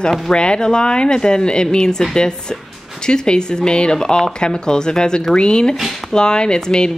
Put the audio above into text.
A red line, then it means that this toothpaste is made of all chemicals. If it has a green line, it's made